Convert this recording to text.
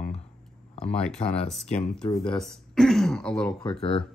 I might kind of skim through this a little quicker.